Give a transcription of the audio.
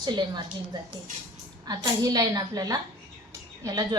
शिलाई मार्जिन जाते. आता ही लाईन आपल्याला याला.